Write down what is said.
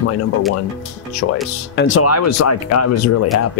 My number one choice. And so I was really happy.